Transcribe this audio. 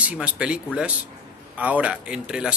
Películas. Ahora, entre las